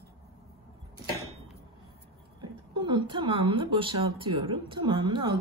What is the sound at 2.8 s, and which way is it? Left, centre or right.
Speech, centre.